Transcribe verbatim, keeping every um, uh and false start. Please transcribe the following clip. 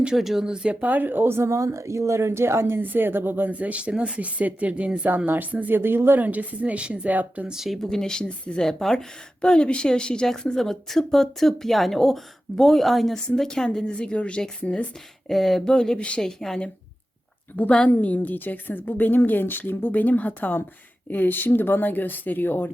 Çocuğunuz yapar. O zaman yıllar önce annenize ya da babanıza işte nasıl hissettirdiğinizi anlarsınız. Ya da yıllar önce sizin eşinize yaptığınız şeyi bugün eşiniz size yapar. Böyle bir şey yaşayacaksınız ama tıpatıp yani o boy aynasında kendinizi göreceksiniz. Ee, böyle bir şey yani bu ben miyim diyeceksiniz. Bu benim gençliğim, bu benim hatam. Ee, şimdi bana gösteriyor orada.